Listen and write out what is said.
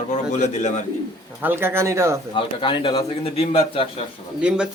তারপর বলে দিলাম আর কি। হালকা কানিটাল আছে। হালকা কানি ডাল আছে, কিন্তু ডিম বাচ্চা 100 100। ডিম।